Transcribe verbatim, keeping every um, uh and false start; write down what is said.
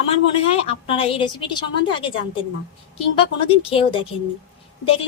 আমার মনে হয় আপনারা এই রেসিপিটি সম্বন্ধে আগে জানতেন না কিংবা কোনোদিন খেয়েও দেখেননি। দেখলে।